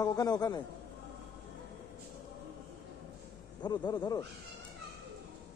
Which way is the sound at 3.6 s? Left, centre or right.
Centre.